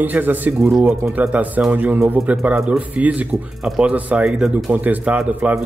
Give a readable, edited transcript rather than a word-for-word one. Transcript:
Corinthians assegurou a contratação de um novo preparador físico após a saída do contestado Flávio.